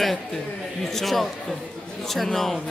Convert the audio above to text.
7, 18, 19.